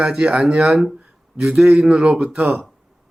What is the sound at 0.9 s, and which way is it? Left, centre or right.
Speech, centre.